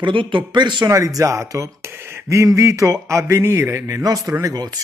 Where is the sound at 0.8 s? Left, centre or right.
Right.